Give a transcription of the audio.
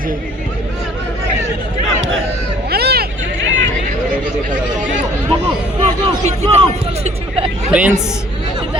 Prince.